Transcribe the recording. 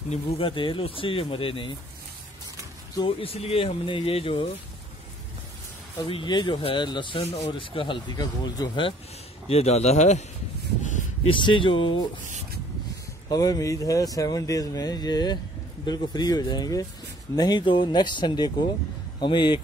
नींबू का तेल, उससे ये मरे नहीं। तो इसलिए हमने ये जो अभी ये जो है लहसुन और इसका हल्दी का घोल जो है ये डाला है। इससे जो हमें उम्मीद है 7 डेज़ में ये बिल्कुल फ्री हो जाएंगे, नहीं तो नेक्स्ट संडे को हमें एक।